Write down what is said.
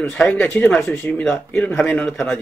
사용자 지정할 수 있습니다. 이런 화면이 나타나지.